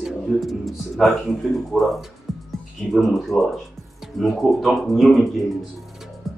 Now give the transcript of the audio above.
Nta kintu twe dukora kivuye mu mutwe wacu, nuko donc niyo migenzo.